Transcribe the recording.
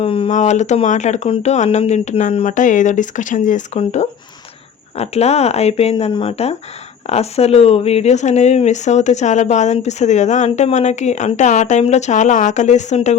మా వాళ్ళతో మాట్లాడుకుంటూ అన్నం తింటున్నాను అనమాట, ఏదో డిస్కషన్ చేసుకుంటూ అట్లా అయిపోయిందనమాట. అస్సలు వీడియోస్ అనేవి మిస్ అవుతే చాలా బాధ అనిపిస్తుంది కదా. అంటే మనకి అంటే ఆ టైంలో చాలా ఆకలేస్తుంటే.